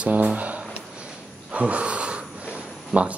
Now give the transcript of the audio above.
Mark.